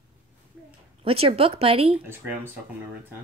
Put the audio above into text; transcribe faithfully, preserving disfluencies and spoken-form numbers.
What's your book, buddy? Is Graham still coming over at ten?